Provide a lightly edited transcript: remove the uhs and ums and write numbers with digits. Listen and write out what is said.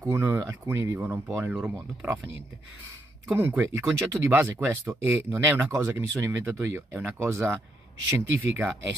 Alcuni vivono un po' nel loro mondo, però fa niente. Comunque il concetto di base è questo e non è una cosa che mi sono inventato io, è una cosa scientifica, è